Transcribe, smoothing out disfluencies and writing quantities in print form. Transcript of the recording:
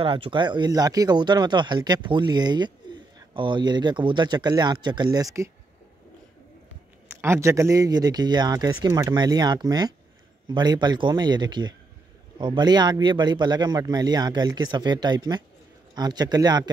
आ चुका है। और ये लाकी कबूतर मतलब हल्के फूल लिए है ये। और ये देखिए कबूतर चक्कर ले, आँख चक्कर ले, इसकी आँख चक्कर ले। ये देखिए ये आँख है इसकी, मटमैली आँख में है, बड़ी पलकों में। ये देखिए और बड़ी आँख भी है, बड़ी पलक है, मटमैली आँख है, हल्की सफ़ेद टाइप में। आँख चक्कर ले, आँख।